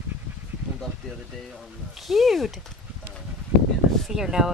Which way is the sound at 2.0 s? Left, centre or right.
Centre.